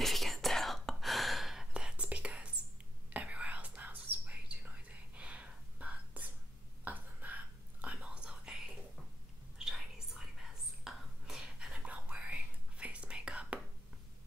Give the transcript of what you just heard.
If you can't tell, that's because everywhere else now is way too noisy. But other than that, I'm also a shiny sweaty mess, and I'm not wearing face makeup.